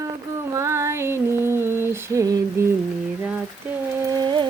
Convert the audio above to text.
ঘুমাইনি সেদিন রাতে।